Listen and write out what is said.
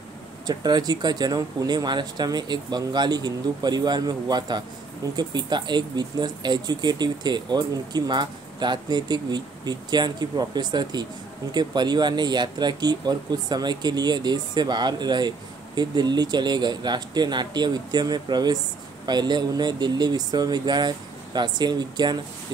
चटर्जी का जन्म पुणे, महाराष्ट्र में एक बंगाली हिंदू परिवार में हुआ था। उनके पिता एक बिजनेस एग्जीक्यूटिव थे और उनकी मां राजनीतिक विज्ञान की प्रोफेसर थी। उनके परिवार ने यात्रा की और कुछ समय के लिए देश से बाहर रहे, फिर दिल्ली चले गए। राष्ट्रीय नाट्य विद्या में प्रवेश पहले उन्हें दिल्ली विश्वविद्यालय रसायन विज्ञान।